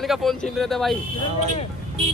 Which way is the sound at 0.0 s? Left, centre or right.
Centre.